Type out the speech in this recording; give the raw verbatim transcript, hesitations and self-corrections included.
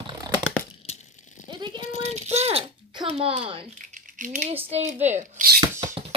It again went back. Come on. You need to stay there.